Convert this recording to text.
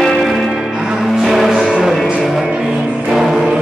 I'm just a duck in.